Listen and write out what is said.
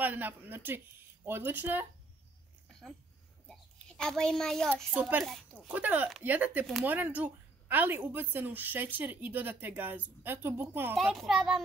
Pada na pamet. Znači, odlično je. Evo ima još Super. ovoga tu. Ko da jedete pomorandžu, ali ubacenu u šećer i dodate gazu. Eto, bukvalno tako. Daj probam.